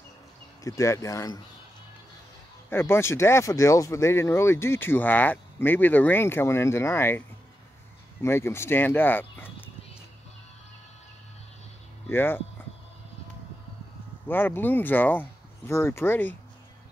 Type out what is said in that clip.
Get that done. Had a bunch of daffodils, but they didn't really do too hot. Maybe the rain coming in tonight will make them stand up. Yeah. A lot of blooms though. Very pretty.